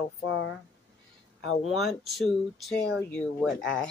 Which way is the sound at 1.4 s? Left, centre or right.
Left.